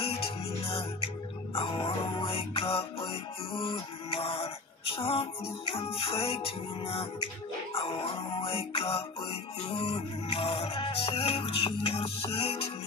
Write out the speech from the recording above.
To me now. I wanna wake up with you in the morning. Show me there's nothing fake to me now. I wanna wake up with you in the morning. Say what you wanna say to me.